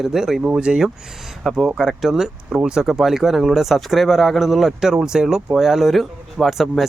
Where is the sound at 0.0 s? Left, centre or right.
Centre.